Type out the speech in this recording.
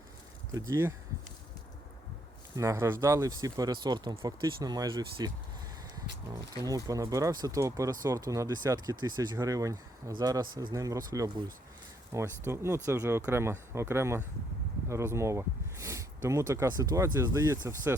Тоді награждали всі пересортом, фактично майже всі. Тому понабирався того пересорту на десятки тисяч гривень, а зараз з ним розхльобуюсь. Ось, то, ну, це вже окрема розмова. Тому така ситуація, здається, все.